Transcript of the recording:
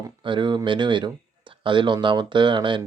ഒരു മെനു വരും. അതിൽ ഒന്നാമത്തേതാണ്.